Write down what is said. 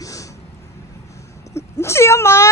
Chiang Mai.